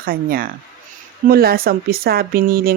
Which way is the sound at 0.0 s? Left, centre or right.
Right.